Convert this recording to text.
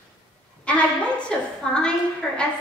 And I went to find her